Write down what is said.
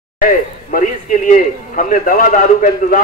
है मरीज के लिए हमने दवा दारू का इंतजाम।